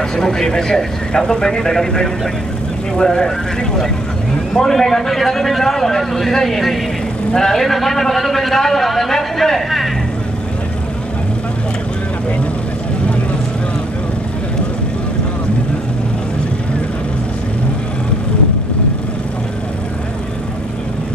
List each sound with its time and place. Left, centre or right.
0.1 s a man's voice: centre